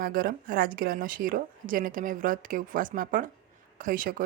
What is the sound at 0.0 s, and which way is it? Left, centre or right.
A woman's voice, right.